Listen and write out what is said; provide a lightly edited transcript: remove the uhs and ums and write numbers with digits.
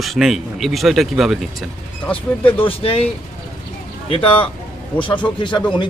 নেই, এ বিষয়টা কিভাবে নিচ্ছেন? কাশ্মীরদের দোষ নেই, এটা প্রশাসক হিসাবে উনি।